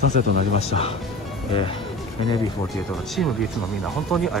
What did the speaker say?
完成となりました。NMB48 のチーム B2 のみんな本当にあ